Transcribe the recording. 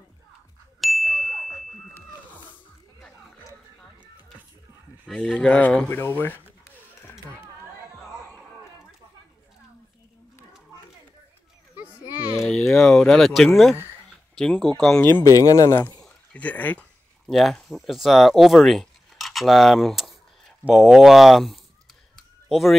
There you go. Scoop it over. There you go. Đó là trứng á. Trứng của con nhím biển á nè. Is it egg? Yeah, it's ovary là bộ ovary.